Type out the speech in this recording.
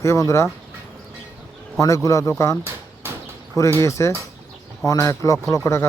প্রিয় বন্ধুরা, অনেকগুলো দোকান পুড়ে গিয়েছে, অনেক লক্ষ লক্ষ টাকা।